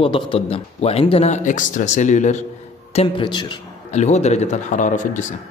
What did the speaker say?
ضغط الدم. وعندنا extracellular temperature اللي هو درجة الحرارة في الجسم.